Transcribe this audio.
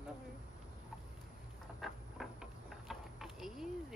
Easy.